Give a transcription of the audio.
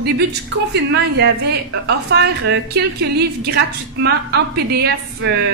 Au début du confinement, il avait offert quelques livres gratuitement en PDF.